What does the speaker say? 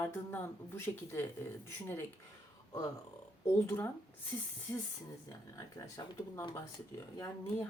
Ardından bu şekilde düşünerek olduran sizsiniz yani arkadaşlar. Burada bundan bahsediyor. Yani neyi